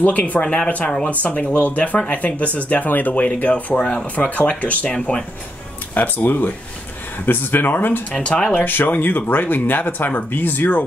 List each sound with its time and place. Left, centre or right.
0.0 s speech: left
5.9 s speech: left
8.1 s speech: left
8.6 s speech: left